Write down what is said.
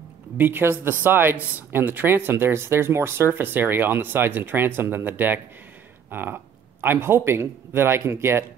Because the sides and the transom, there's more surface area on the sides and transom than the deck. I'm hoping that I can get